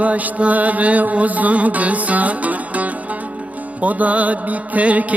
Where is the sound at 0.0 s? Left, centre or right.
Right.